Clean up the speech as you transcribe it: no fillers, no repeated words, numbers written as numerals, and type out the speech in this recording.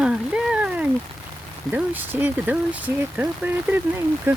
Глянь. Дощик, дощик, капає дрібненько.